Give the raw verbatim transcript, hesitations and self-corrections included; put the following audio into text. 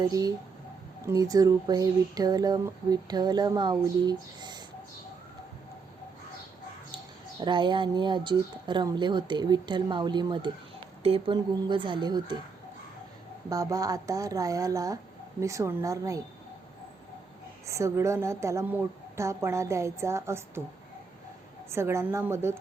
निजरूप हे विठ्ठल विठ्ठल माऊली. राया आणि अजित रमले होते विठ्ठल माऊलीमध्ये. ते पण गुंग झाले होते. बाबा आता रायाला मी सोडणार नाही. सगळं ना त्याला मोठापणा द्यायचा असतो. सगळ्यांना मदत.